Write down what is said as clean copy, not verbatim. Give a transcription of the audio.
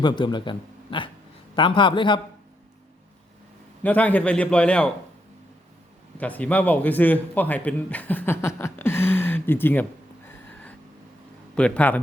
เพิ่มเติมแล้วกันนะตามภาพเลยครับ แนวทางเห็นไปเรียบร้อยแล้ว กสีมาเว้าซื่อๆเพราะให้เป็น จริงๆอะ เปิดภาพให้